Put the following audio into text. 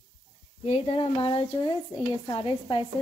ये इधर हमारा जो है ये सारे स्पाइसेस।